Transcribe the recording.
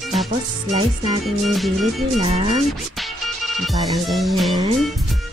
Tapos, slice natin yung gilid nila. Parang ganyan.